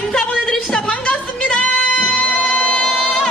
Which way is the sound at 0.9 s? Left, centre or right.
Left.